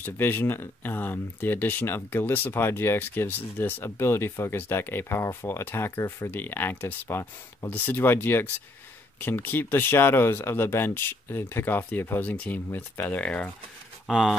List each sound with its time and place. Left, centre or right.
0.0 s speech: left
13.2 s speech: centre
14.0 s speech: centre